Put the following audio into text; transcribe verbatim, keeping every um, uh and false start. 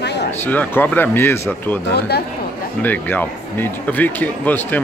Maior. Isso já cobre a mesa toda, né? Toda, toda. Legal. Eu vi que você tem